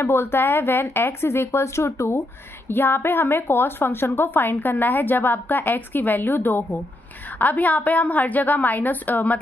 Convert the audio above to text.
बोलता है when x is equals to 2, यहाँ पे हमें कॉस्ट फंक्शन को फाइंड करना है जब आपका x की वैल्यू 2 हो। अब यहाँ पे हम हर जगह माइनस।